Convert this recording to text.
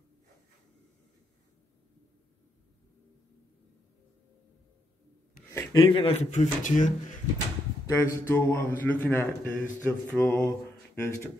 Even I can prove it to you. There's the door I was looking at, there's the floor, there's the